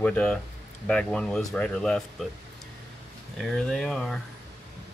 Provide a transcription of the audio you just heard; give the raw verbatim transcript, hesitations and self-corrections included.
What uh, bag one was, right or left, but there they are.